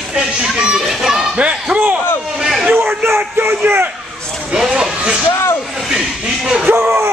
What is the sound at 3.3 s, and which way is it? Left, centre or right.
Speech, right.